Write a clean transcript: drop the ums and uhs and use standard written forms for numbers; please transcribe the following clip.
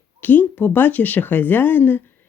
Кінь, побачивши хазяїна,